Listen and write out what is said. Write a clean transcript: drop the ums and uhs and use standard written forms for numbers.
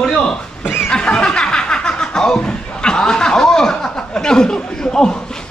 버려. 아우. 아우.